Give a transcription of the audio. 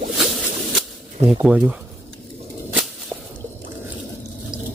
นี่กลัวอยู่